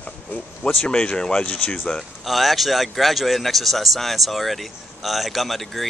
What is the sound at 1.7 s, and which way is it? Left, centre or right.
Speech, centre.